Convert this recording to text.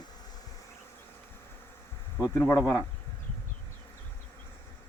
பொத்துன்னு போட போகிறேன்.